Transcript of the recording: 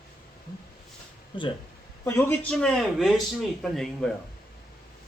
응? 그지? 그러니까 여기쯤에 외심이 있다는 얘기인 거야.